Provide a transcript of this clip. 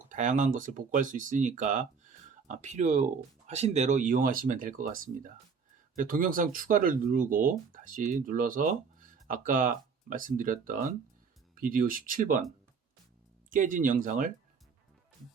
다양한 것을 복구할 수 있으니까 필요하신 대로 이용하시면 될 것 같습니다. 동영상 추가를 누르고 다시 눌러서 아까 말씀드렸던 비디오 17번 깨진 영상을.